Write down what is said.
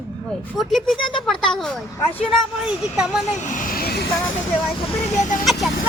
હોય. પોટલી પીતા તો પડતા હોય. કશું ના પડે, ઈજી તમને બીજી તણા તો દેવાય ખબર છે બે જણા. આ.